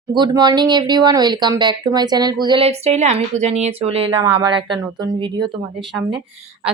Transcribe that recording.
Good morning everyone, welcome back to my channel Puja লাইফস্টাইলে। আমি পূজা নিয়ে চলে এলাম আবার একটা নতুন ভিডিও তোমাদের সামনে।